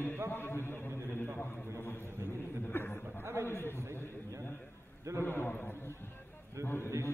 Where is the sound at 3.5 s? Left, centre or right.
Left.